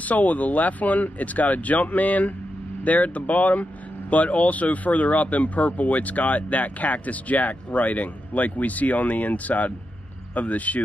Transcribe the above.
Sole of the left one, it's got a Jumpman there at the bottom, but also further up in purple, it's got that Cactus Jack writing like we see on the inside of the shoe.